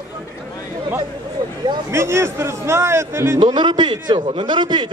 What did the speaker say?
Министр знает или Ну не робіть цього, ну не робіть.